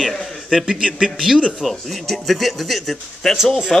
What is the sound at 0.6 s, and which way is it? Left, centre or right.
Speech, right.